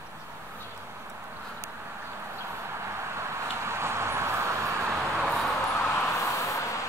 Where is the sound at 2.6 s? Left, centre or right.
Right.